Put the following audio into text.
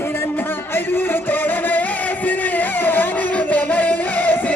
ఐదుగురు తోడనయో సినయ్యో.